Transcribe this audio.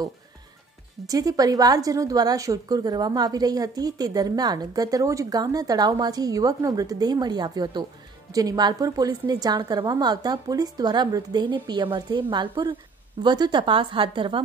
જેથી પરિવારજનો દ્વારા શોધખોળ કરવામાં આવી રહી હતી. તે દરમિયાન ગતરોજ ગામના તળાવમાંથી યુવકનો મૃતદેહ મળી આવ્યો હતો, જેની માલપુર પોલીસને જાણ કરવામાં આવતા પોલીસ દ્વારા મૃતદેહને પીએમ અર્થે માલપુર વધુ તપાસ હાથ ધરવામાં.